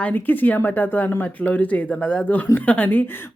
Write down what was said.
എനിക്ക് ചെയ്യാൻ പറ്റാത്തതാണ് മറ്റുള്ളവർ ചെയ്തത്. അതുകൊണ്ട് അനി.